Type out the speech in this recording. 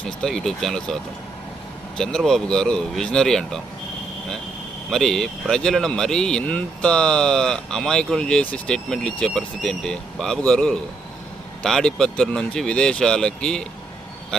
ప్రశ్నిస్తా YouTube channel స్వాగతం. చంద్రబాబు గారు విజనరీ అంటాం. మరి ప్రజలను మరీ ఇంత అమాయకులు చేసి స్టేట్మెంట్లు ఇచ్చే పరిస్థితి ఏంటి? బాబు గారు తాడిపత్రి నుంచి విదేశాలకి.